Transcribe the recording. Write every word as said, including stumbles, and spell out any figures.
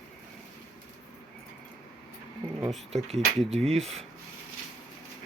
Ось такий підвіс.